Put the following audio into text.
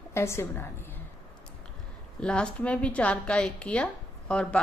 ऐसे बनानी है। लास्ट में भी 4 का 1 किया और।